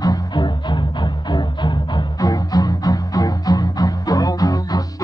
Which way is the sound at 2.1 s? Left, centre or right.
Left.